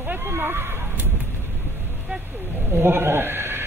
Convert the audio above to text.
On recommence. On reprend.